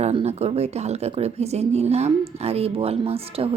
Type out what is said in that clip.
রান্না করবো, এটা হালকা করে ভেজে নিলাম। আর এই বোয়াল মাছটা।